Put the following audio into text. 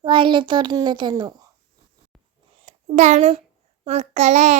വായിൽ തുറന്നിരുന്നു. ഇതാണ് മക്കളെ.